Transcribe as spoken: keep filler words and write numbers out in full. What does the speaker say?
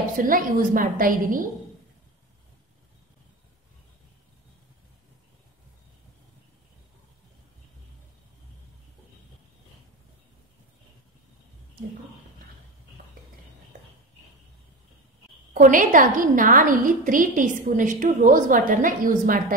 ಕ್ಯಾಪ್ಸೂಲ್ನ use ಮಾಡ್ತಾ ಇದ್ದೀನಿ. ಕೊನೆಯದಾಗಿ ನಾನಿಲ್ಲಿ ತ್ರೀ ಟೀ ಸ್ಪೂನಷ್ಟು ರೋಸ್ ವಾಟರ್ನ ಯೂಸ್ ಮಾಡ್ತಾ.